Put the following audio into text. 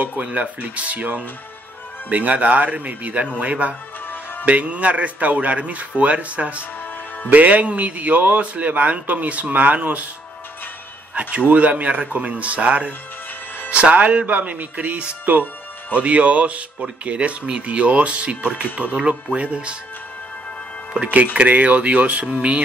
En la aflicción, ven a darme vida nueva, ven a restaurar mis fuerzas. Ven, mi Dios, levanto mis manos, ayúdame a recomenzar. Sálvame, mi Cristo, oh Dios, porque eres mi Dios y porque todo lo puedes. Porque creo, Dios mío,